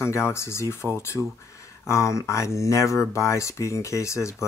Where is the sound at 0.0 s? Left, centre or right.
Left.